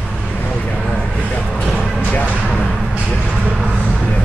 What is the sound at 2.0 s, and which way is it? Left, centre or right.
Music, left.